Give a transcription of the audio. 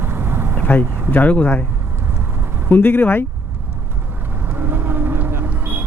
ভাই যাবে কোথায়, কোন দিক রে ভাই?